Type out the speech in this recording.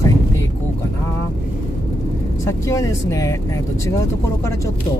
帰っていこうかな。さっきはですね、違うところからちょっと。